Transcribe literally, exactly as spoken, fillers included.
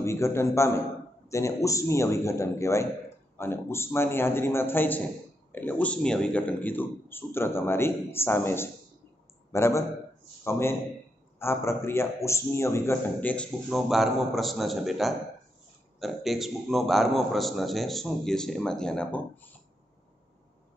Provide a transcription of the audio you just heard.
વિઘટન પામે તેને ઉષ્મીય વિઘટન કહેવાય અને ઉષ્માની હાજરીમાં થાય છે એટલે ઉષ્મીય વિઘટન કીધું. સૂત્ર તમારી સામે છે, બરાબર? તમે આ પ્રક્રિયા ઉષ્મીય વિઘટન, ટેક્સ્ટ બુકનો બારમો પ્રશ્ન છે બેટા, ટેક્સ્ટ બુકનો બારમો પ્રશ્ન છે. શું કહે છે એમાં ધ્યાન આપો.